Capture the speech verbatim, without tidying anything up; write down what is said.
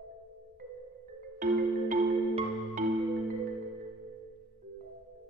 (no speech)